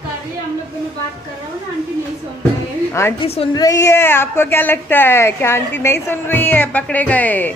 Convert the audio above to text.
कर रही है, हम लोग दोनों बात कर रहा हूँ ना, आंटी नहीं सुन रही है। आंटी सुन रही है, आपको क्या लगता है क्या आंटी नहीं सुन रही है? पकड़े गए।